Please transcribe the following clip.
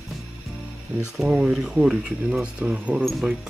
Станиславу Григорьевичу, 12 город Байкал.